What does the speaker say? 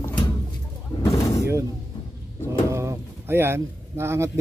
Yun. So, ayan, naangat.